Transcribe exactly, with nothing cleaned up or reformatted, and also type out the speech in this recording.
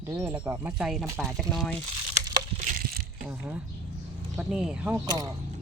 เด้อแล้วก็มาใส่น้ำปลาจักหน่อย อ่าฮะ บัดนี้เฮาก็